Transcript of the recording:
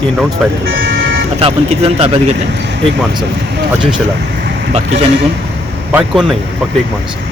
3 round fire केला. आता आपण किती जण ताब्यात घेतले? एक माणूस आहे, अर्जुन शेलार. बाकीचे आणि कोण? बाईक कोण नाही, फक्त एक माणूस.